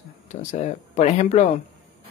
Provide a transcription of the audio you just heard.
Entonces, por ejemplo,